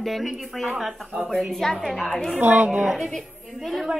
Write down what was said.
Din. Hindi pa yan tatakbo. Si ate. Opo. Deliver.